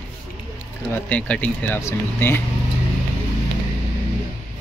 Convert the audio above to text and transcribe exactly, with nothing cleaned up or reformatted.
करवाते हैं कटिंग, फिर आपसे मिलते हैं।